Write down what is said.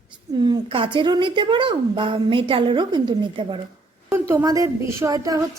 কাচেরও নিতে পারো বা মেটালেরও কিন্তু নিতে পারো। তোমাদের বিষয়টা হচ্ছে।